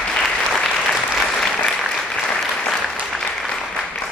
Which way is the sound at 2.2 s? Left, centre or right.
Centre.